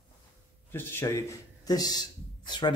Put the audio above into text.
Just to show you, this thread.